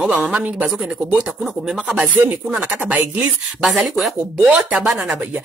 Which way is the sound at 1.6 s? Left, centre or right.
Centre.